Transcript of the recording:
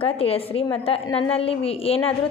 ತಿಳಿಸ್ರಿ. ಮತ್ತು ನನ್ನಲ್ಲಿ ಏನಾದರೂ.